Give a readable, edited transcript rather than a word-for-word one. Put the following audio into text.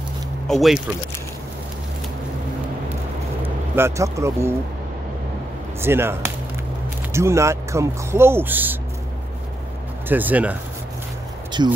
Away from it. La taqrabu zina. Do not come close to zina, to